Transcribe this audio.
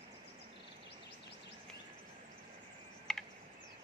(no speech)